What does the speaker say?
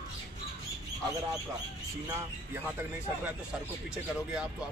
अगर आपका सीना यहाँ तक नहीं सट रहा है तो सर को पीछे करोगे आप तो।